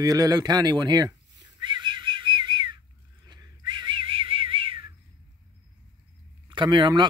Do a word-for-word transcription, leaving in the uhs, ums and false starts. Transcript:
You a little tiny one here. Come here, I'm not.